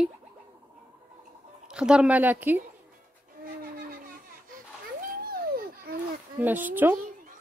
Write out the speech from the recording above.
خضر ملكي. ما شفتوا.